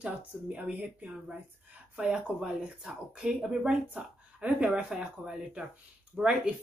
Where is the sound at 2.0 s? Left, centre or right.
Centre.